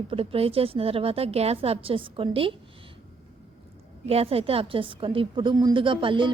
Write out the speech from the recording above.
ఇప్పుడు ఫ్రై చేసిన తర్వాత గ్యాస్ ఆఫ్ చేసుకోండి. గ్యాస్ అయితే ఆఫ్ చేసుకోండి. ఇప్పుడు ముందుగా పల్లీలు.